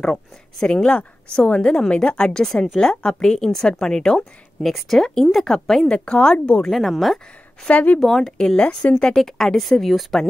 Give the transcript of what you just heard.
சரிங்களா? ஸோ வந்து நம்ம இதை அட்ஜசன்ட்டில் அப்படியே இன்சர்ட் பண்ணிட்டோம். நெக்ஸ்ட்டு இந்த கப்பை இந்த கார்ட்போர்டில் நம்ம ஃபெவிபாண்ட் இல்லை synthetic adhesive use பண்ணி